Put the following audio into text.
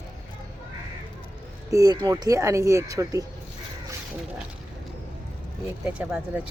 ती एक मोठी आणि ही एक छोटी. बघा. ही एक त्याच्या बाजूला.